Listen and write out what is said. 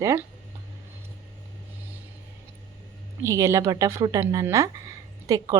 ಈಗೆಲ್ಲ butter fruit ಅನ್ನನ್ನು ತೆಕ್ಕೊಂಡು.